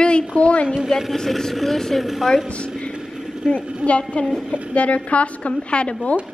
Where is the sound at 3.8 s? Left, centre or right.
Left.